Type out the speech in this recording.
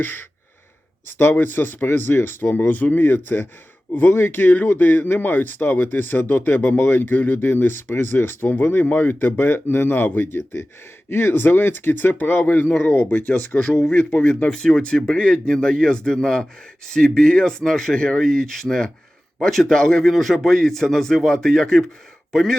Ставиться з презирством, розумієте? Великі люди не мають ставитися до тебе, маленької людини, з презирством, вони мають тебе ненавидіти. І Зеленський це правильно робить. Я скажу у відповідь на всі оці бредні, наїзди на CBS наше героїчне. Бачите, але він уже боїться називати, як і помітили.